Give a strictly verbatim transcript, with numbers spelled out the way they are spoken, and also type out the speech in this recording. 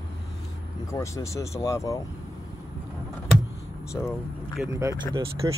And of course, this is the live well. So getting back to this cushion.